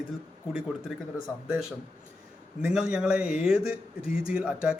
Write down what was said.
ഇതിൽ കൂടി കൊടുത്തിരിക്കുന്ന ഒരു സന്ദേശം, നിങ്ങൾ ഞങ്ങളെ ഏത് രീതിയിൽ അറ്റാക്ക്